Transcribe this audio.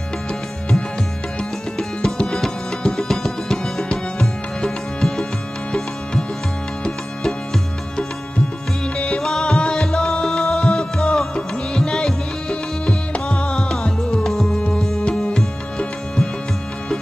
पीने वालों को भी नहीं मालूम।